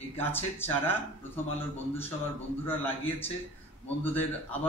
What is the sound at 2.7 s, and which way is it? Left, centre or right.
A man's voice, centre.